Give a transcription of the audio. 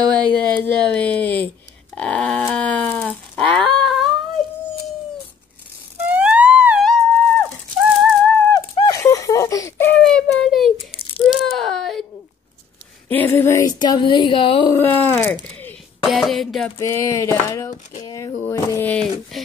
Doing this to me? Ah! Ah! Everybody, run! Everybody's tumbling over! Get in the bed. I don't care who it is.